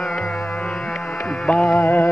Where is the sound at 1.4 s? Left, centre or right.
Centre.